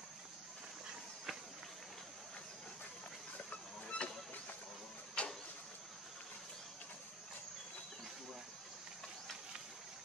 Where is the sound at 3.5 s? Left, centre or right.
Left.